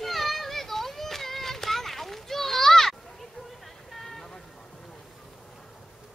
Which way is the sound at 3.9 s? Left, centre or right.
Centre.